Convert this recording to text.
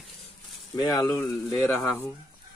मैं आलू ले रहा हूँ।